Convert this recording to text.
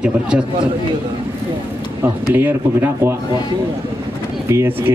जबरदस्त प्लेयर को ᱢᱮᱱᱟᱜ ᱠᱚᱣᱟ PSK।